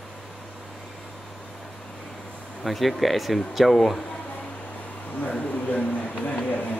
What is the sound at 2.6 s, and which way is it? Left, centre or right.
Speech, centre.